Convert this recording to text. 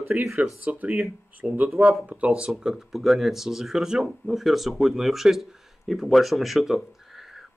3, ферзь c3, слон d2, попытался он как-то погоняться за ферзем, но ферзь уходит на f6, и по большому счету.